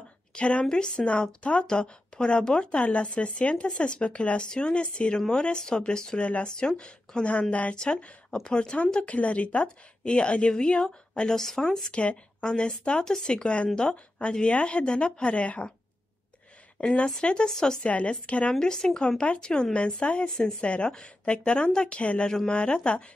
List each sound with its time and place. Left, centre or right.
0.3 s a woman's voice: left
11.3 s speech: centre
11.9 s speech: left
16.8 s speech: left
17.8 s speech: left
18.6 s speech: centre